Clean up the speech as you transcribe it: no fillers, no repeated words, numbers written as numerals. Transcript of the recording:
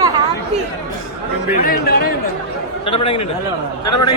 ചേട്ടാ, പടം എങ്ങനെയുണ്ട്? ചേട്ടാ, പടം.